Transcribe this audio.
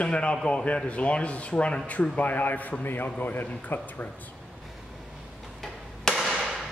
And then I'll go ahead, as long as it's running true by eye for me, I'll go ahead and cut threads.